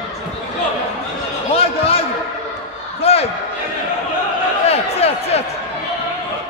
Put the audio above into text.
Hajde, hajde! Hajde! Ec, ec, ec!